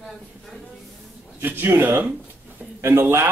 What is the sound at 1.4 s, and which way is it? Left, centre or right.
Speech, right.